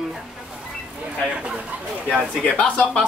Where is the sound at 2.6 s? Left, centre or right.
Left.